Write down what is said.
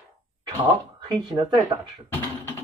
长，黑棋呢再打吃。